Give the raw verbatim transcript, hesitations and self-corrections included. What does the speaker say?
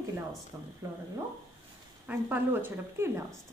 ఇలా వస్తుంది ఫ్లోరల్లో. అండ్ పళ్ళు వచ్చేటప్పటికి ఇలా వస్తుంది.